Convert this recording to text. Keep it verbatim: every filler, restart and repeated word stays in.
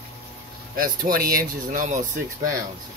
That's twenty inches and almost six pounds.